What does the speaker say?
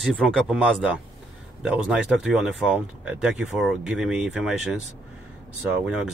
From Capo Mazda. That was nice talk to you on the phone. Thank you for giving me information, so we know.